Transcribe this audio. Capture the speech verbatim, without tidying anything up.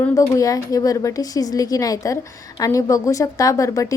बघूया हे बरबटी शिजली की नाही तर. आणि बघू शकता बरबटी.